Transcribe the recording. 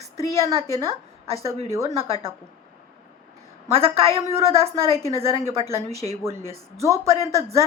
स्त्री या नात्यानं असा व्हिडिओ नका टाकू. माझा कायम विरोध असणार आहे तिनं जरांगे पाटलांविषयी बोललीस. जोपर्यंत.